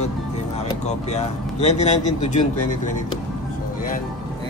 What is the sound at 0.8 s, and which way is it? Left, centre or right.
Speech, left.